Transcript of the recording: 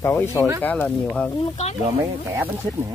Tối sôi cá lên nhiều hơn. Rồi mấy cái kẻ bánh xích này.